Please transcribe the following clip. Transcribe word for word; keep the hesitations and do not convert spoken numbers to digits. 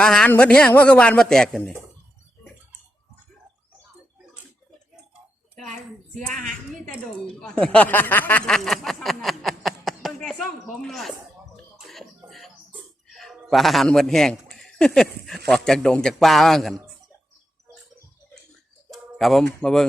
อาหารหมดแห้งว่าคือวานว่าแตกกันนี่ เสือหามีแต่ดงก่อนดงเพราะทำนั่นเบิ่งแต่ซ่องผมเลย ปลาอาหารหมดแห้ง ออกจากดงจากป่าว่างกัน ครับผมมาเบิ่ง